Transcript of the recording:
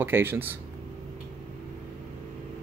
Applications.